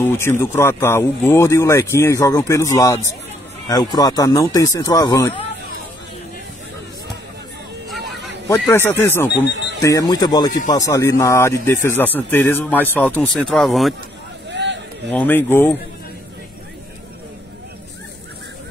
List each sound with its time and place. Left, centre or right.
0.0 s speech: centre
8.5 s speech: centre
14.5 s a sound: right
15.0 s speech: centre